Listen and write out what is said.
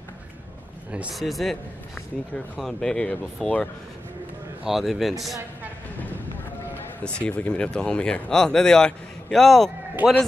This is it. SneakerCon Bay Area before all the events. Let's see if we can meet up the homie here. Oh, there they are. Yo, what is